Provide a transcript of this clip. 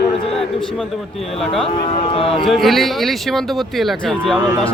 জেলা একদম সীমান্তবর্তী এলাকা। ইলিশ সীমান্তবর্তী এলাকা। জি জি, আমার বাসা।